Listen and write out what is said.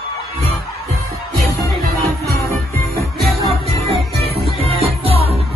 Kiss me, the dancehall. We love to say kiss me, my son.